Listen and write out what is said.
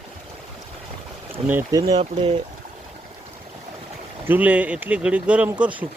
અને તેને આપણે ચૂલે એટલી ઘડી ગરમ કરશું.